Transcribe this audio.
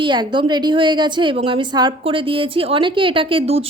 একদম রেডি হয়ে গেছে এবং আমি সার্ভ করে দিয়েছি। অনেকে এটাকে দুধ